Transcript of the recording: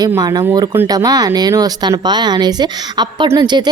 మనం ఊరుకుంటామా, నేను వస్తాను పా అనేసి అప్పటి నుంచి అయితే.